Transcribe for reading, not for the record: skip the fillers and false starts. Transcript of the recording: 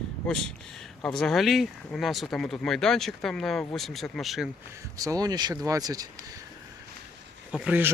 Ось. А взагалі у нас отам тут майданчик там на 80 машин, в салоні ще 20. Поприїжджали.